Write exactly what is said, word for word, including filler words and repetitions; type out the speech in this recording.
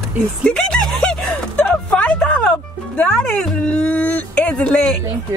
The five dollar, that is, is lit. Thank you.